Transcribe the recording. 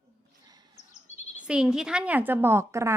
สิ่งที่ท่านอยากจะบอกกล่